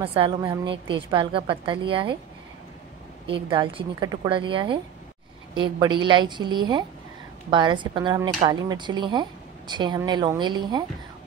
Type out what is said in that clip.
मसालों में हमने एक तेजपाल का पत्ता लिया है, एक दालचीनी का टुकड़ा लिया है, एक बड़ी इलायची ली है, 12 से 15 हमने काली मिर्च ली है, 6 हमने लौंगे ली हैं।